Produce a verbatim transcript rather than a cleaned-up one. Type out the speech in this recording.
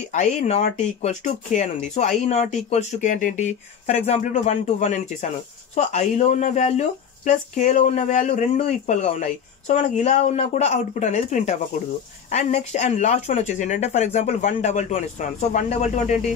I not equals to K అని ఉంది. So I not equals to K అంటే ఏంటి? ఫర్ ఎగ్జాంపుల్ ఇప్పుడు one two one అని చేశాను. సో ఐలో ఉన్న వాల్యూ ప్లస్ కేలో ఉన్న వాల్యూ రెండు ఈక్వల్గా ఉన్నాయి. సో మనకి ఇలా ఉన్నా కూడా అవుట్పుట్ అనేది ప్రింట్ అవ్వకూడదు. And next and last one వచ్చేసి ఏంటంటే for example one double two అని ఇస్తున్నాను. So one double two అంటే ఏంటి?